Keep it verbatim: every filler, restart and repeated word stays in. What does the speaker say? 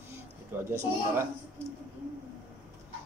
Itu aja sementara.